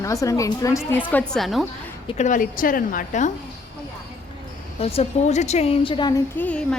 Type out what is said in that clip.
అనవసరంగా ఇంట్లో నుంచి తీసుకొచ్చాను, ఇక్కడ వాళ్ళు ఇచ్చారనమాట. సో పూజ చేయించడానికి.